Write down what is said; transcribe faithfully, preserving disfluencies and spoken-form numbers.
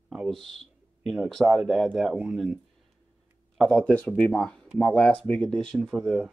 I was, you know, excited to add that one, and I thought this would be my, my last big addition for the